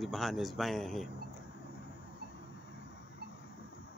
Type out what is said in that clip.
Behind this van here.